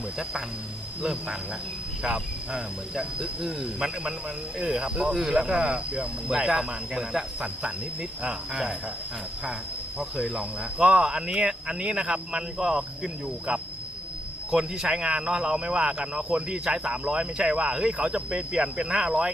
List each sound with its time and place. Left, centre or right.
2.6 s speech: centre
10.0 s speech: centre
14.5 s speech: centre